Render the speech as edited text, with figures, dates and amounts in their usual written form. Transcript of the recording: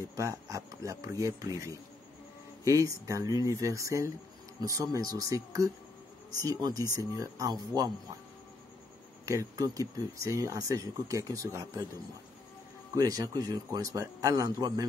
Pas la prière privée. Et dans l'universel, nous sommes exaucés que si on dit: Seigneur, envoie-moi quelqu'un qui peut, Seigneur, en ce jour, que quelqu'un se rappelle de moi. Que les gens que je ne connaisse pas, à l'endroit même.